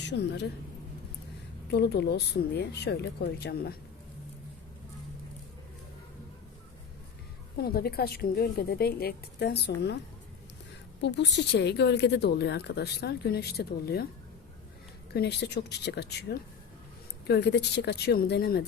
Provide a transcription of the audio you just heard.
Şunları dolu dolu olsun diye şöyle koyacağım ben. Bunu da birkaç gün gölgede beklettikten sonra, bu buz çiçeği gölgede de oluyor arkadaşlar. Güneşte de oluyor. Güneşte çok çiçek açıyor. Gölgede çiçek açıyor mu denemedim.